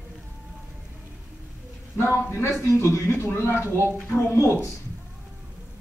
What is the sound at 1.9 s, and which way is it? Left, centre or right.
A man's voice, left.